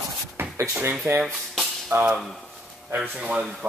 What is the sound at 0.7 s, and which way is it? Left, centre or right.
Speech, right.